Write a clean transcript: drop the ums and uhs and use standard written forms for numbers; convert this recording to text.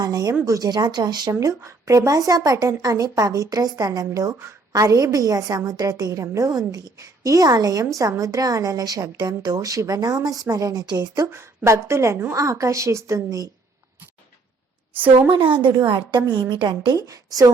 ఆలయం గుజరాత్ రాష్ట్రంలో ప్రభాసపటన్ అనే పవిత్ర స్థలంలో అరేబియా సముద్ర తీరంలో ఉంది. ఈ ఆలయం సముద్ర అలల శబ్దంతో శివనామ స్మరణ చేస్తూ భక్తులను ఆకర్షిస్తుంది. సోమనాథుడు అర్థం ఏమిటంటే